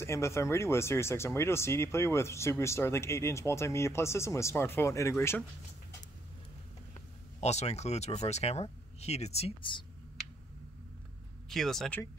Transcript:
MFM radio with Sirius XM radio, CD player with Subaru Starlink 8-inch multimedia plus system with smartphone integration. Also includes reverse camera, heated seats, keyless entry.